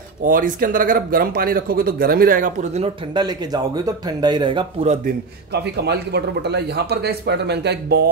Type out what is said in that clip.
और इसके अंदर अगर आप गर्म पानी रखोगे तो गर्म ही रहेगा पूरे दिन, और ठंडा लेके जाओगे तो ठंडा ही रहेगा पूरा दिन। काफी कमाल की वाटर बॉटल है। यहाँ पर गाइस स्पाइडरमैन का एक